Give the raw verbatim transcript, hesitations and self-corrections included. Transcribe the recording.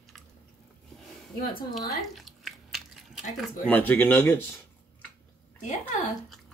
You want some lime? I can squirt. My chicken nuggets? Yeah.